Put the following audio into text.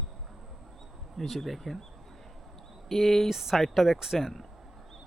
এই যে দেখেন, এই সাইডটা দেখছেন।